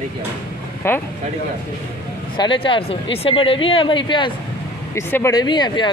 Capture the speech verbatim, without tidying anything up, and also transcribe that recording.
हाँ, साढ़े चार सौ। इससे बड़े भी हैं भाई प्याज, इससे बड़े भी हैं प्याज।